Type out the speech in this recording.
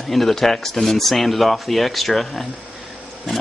into the text and then sanded off the extra, and